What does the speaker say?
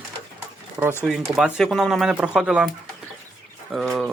Про свою інкубацію, яку вона на мене проходила.